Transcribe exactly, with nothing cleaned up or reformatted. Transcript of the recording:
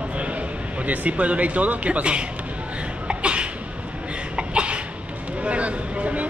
Porque sí puedo leer todo, ¿qué pasó? Perdón.